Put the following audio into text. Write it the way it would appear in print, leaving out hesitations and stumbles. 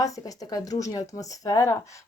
Якась така дружня атмосфера.